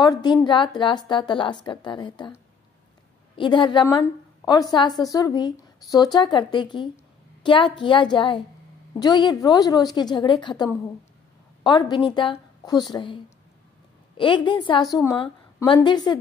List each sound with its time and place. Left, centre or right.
0.0 s a woman's voice: centre
3.3 s a woman's voice: left